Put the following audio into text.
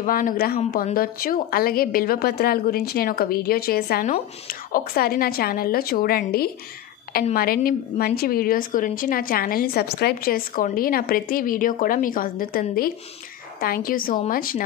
శివానుగ్రహం పొందొచ్చు. అలాగే బిల్వపత్రాల గురించి నేను ఒక వీడియో చేశాను, ఒకసారి నా ఛానల్లో చూడండి. అండ్ మరిన్ని మంచి వీడియోస్ గురించి నా ఛానల్ని సబ్స్క్రైబ్ చేసుకోండి. నా ప్రతి వీడియో కూడా మీకు అందుతుంది. Thank you so much.